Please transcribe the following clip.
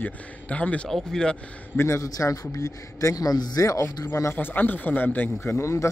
Da haben wir es auch wieder mit einer sozialen Phobie. Denkt man sehr oft drüber nach, was andere von einem denken können. Und das